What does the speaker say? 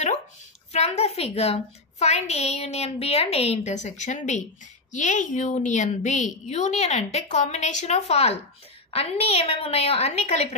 From the figure find A union B and A intersection B. A union B, union అంటే combination of all, అన్నీ ఏమేమి ఉన్నాయో అన్నీ కలిపి.